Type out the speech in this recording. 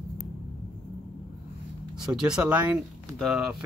So just align the